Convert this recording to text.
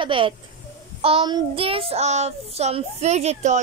Elizabeth. There's some fidget.